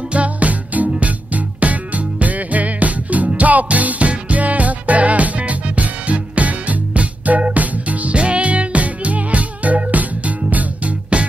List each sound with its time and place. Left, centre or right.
0.1 s music: right